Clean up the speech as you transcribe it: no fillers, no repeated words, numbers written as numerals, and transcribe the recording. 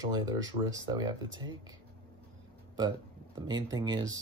There's risks that we have to take, but the main thing is